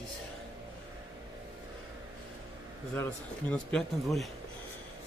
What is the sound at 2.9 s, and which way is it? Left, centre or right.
Speech, centre.